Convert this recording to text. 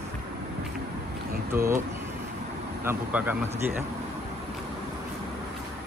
Untuk lampu pagar masjid.